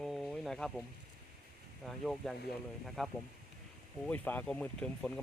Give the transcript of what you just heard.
อ้ยนะครับผม โยกอย่างเดียวเลยนะครับผม โอ้ยฟ้าก็มืดครึ้มฝน